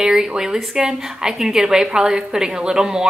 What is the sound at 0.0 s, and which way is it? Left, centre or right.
A woman's voice, centre.